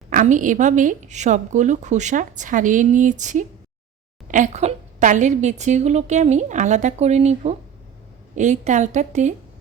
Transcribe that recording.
আমি এভাবে সবগুলো খোসা ছাড়িয়ে নিয়েছি। এখন তালের বিচিগুলোকে আমি আলাদা করে নিব। এই তালটাতে